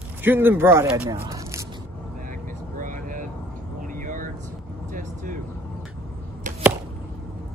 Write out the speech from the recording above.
Shooting the broadhead now. Magnus broadhead, 20 yards, test two.